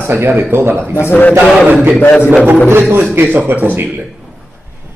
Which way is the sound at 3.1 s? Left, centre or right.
Right.